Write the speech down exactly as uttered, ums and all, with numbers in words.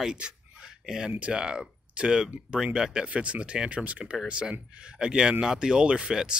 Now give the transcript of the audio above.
And uh, to bring back that Fitz and the Tantrums comparison, again, not the older Fitz.